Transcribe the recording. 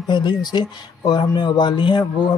पहले उसे और हमने उबाली है। वो।